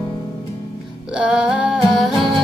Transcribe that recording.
Love.